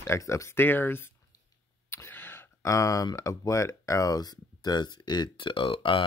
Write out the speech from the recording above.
X upstairs. What else does it do?